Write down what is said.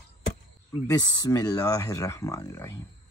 بسم اللہ الرحمن الرحیم۔